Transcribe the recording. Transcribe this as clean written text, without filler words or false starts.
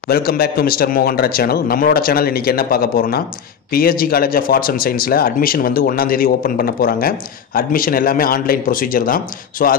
Welcome back to Mister Mohanraj channel. நம்மளோட channel இன்றைக்கி என்ன பார்க்க போகிறோம்னா, PSG college of arts and சயின்ஸில் அட்மிஷன் வந்து 1ஆம் தேதி ஓப்பன் பண்ண போகிறாங்க. அட்மிஷன் எல்லாமே ஆன்லைன் ப்ரொசீஜர் தான். ஸோ.